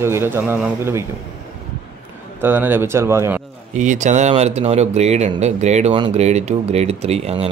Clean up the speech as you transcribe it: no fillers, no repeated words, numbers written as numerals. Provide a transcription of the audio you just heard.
Kilo ചന്ദനം നമുക്ക് ലഭിക്കും. ഇത്ര തന്നെ ലഭിച്ചാൽ ഭാഗ്യമാണ്. ഈ ചന്ദന മരത്തിന് ഓരോ ഗ്രേഡ് ഉണ്ട്. Grade 1, grade 2, grade 3 അങ്ങനെ.